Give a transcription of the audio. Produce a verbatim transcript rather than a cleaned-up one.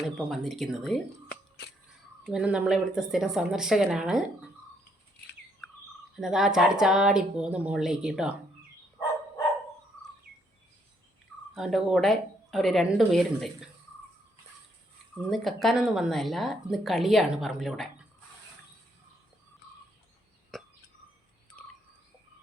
ഇപ്പം വന്നിരിക്കുന്നത്. ഇവനും നമ്മളിവിടുത്തെ സ്ഥിരം സന്ദർശകനാണ്. അതാ ചാടി ചാടി പോകുന്നു മുകളിലേക്ക് കേട്ടോ. അവന്റെ കൂടെ അവർ രണ്ട് പേരുണ്ട്. ഇന്ന് കക്കാനൊന്നും വന്നതല്ല, ഇന്ന് കളിയാണ് പറമ്പിലൂടെ.